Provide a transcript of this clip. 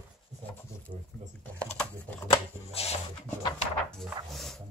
Es sei zu befürchten, dass sich auch wichtige Verbündete in der arabischen Welt von den USA.